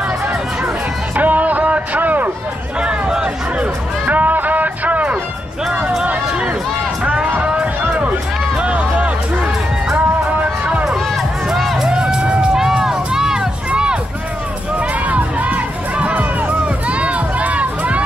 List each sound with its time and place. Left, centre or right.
1.1 s music: right
2.8 s music: centre
4.0 s music: right
7.4 s music: right
11.5 s music: centre
11.9 s music: centre
12.7 s run: centre
13.7 s music: centre
15.0 s music: right